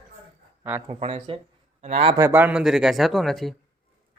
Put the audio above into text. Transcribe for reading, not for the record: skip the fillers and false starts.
આઠમું ભણે છે. અને આ ભાઈ બાળ મંદિરે કાંઈ જતો નથી.